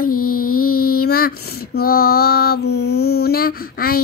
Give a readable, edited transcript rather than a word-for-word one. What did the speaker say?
غاوون.